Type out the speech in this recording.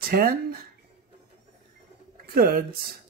10 goods.